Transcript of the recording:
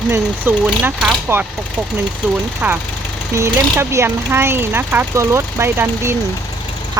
6610 นะคะ Ford 6610 ค่ะ มีเล่มทะเบียนให้นะคะ ตัวรถใบดันดิน